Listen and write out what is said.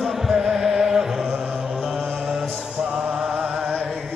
A perilous fight.